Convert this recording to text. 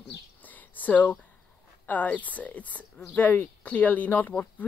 So it's very clearly not what